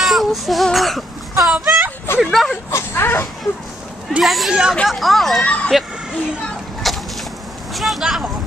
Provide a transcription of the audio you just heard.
Closer. Oh man! Do you have your yogurt? Oh. Yep. It's not that hot.